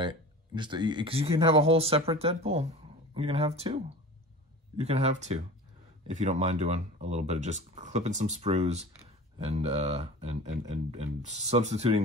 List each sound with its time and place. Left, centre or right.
0.0 s speech: centre